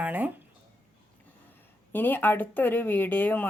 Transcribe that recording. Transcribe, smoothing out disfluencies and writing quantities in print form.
ഇനി അടുത്തൊരു വീഡിയോയുമായി.